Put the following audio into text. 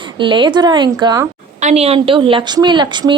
లేదురా ఇంకా అని అంటూ లక్ష్మి లక్ష్మి.